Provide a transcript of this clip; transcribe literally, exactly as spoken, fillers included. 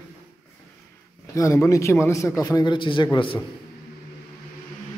Yani bunu kim alırsa kafana göre çizecek burası.